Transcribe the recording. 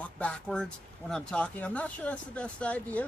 Walk backwards when I'm talking. I'm not sure that's the best idea.